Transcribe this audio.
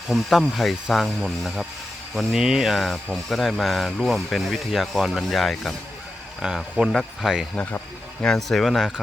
ผมตั้มไผ่ซางหม่นนะครับ วันนี้ผมก็ได้มาร่วมเป็นวิทยากรบรรยายกับ คนรักไผ่นะครับ งานเสวนาครั้ง